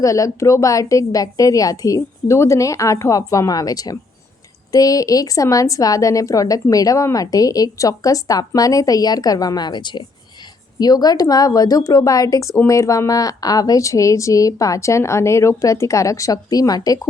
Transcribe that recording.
અલગ પ્રોબાયોટિક બેક્ટેરિયાથી દૂધને આથો આપવામાં આવે છે. તે એક સમાન સ્વાદ અને પ્રોડક્ટ મેળવવા માટે એક ચોક્કસ તાપમાને તૈયાર કરવામાં આવે છે. યોગર્ટમાં વધુ પ્રોબાયોટિક્સ ઉમેરવામાં આવે છે જે પાચન અને રોગપ્રતિકારક શક્તિ માટે.